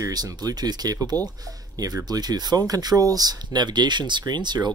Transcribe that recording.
Series and Bluetooth capable. You have your Bluetooth phone controls, navigation screen, so you're